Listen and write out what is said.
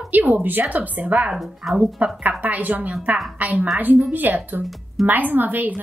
E o objeto observado, a lupa capaz de aumentar a imagem do objeto. Mais uma vez,